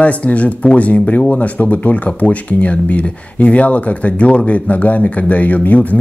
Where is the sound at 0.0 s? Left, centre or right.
Left.